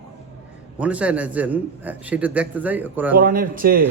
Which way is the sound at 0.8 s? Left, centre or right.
Centre.